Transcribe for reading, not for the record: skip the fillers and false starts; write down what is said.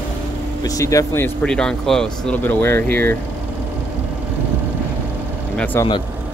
But she definitely is pretty darn close. A little bit of wear here. And that's on the